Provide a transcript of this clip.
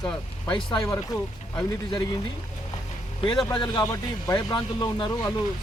పై స్థాయి వరకు అవినీతి జరిగింది. పేద ప్రజలు కాబట్టి భయభ్రాంతుల్లో ఉన్నారు వాళ్ళు.